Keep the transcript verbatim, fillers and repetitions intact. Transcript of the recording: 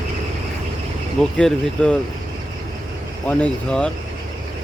বুকের ভিতর অনেক ঝড়।